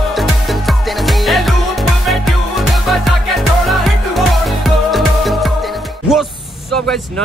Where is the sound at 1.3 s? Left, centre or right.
Centre.